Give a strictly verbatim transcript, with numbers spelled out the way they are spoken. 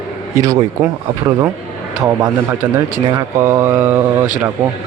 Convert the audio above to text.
이루고 있고 앞으로도 더 많은 발전을 진행할 것이라고.